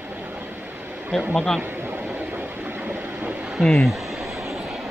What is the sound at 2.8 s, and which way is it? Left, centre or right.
Vehicle, right.